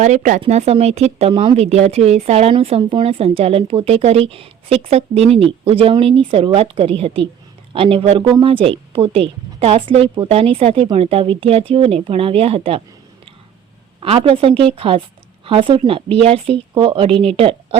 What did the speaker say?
સવારે પ્રાર્થના સમયથી જ તમામ વિદ્યાર્થીઓએ શાળાનું સંપૂર્ણ સંચાલન પોતે કરી શિક્ષક દિનની ઉજવણીની શરૂઆત કરી હતી અને વર્ગોમાં જઈ પોતે તાસ લઈ પોતાની સાથે ભણતા વિદ્યાર્થીઓને ભણાવ્યા હતા. આ પ્રસંગે ખાસ હાંસોટના બીઆરસી કોઓર્ડિનેટર.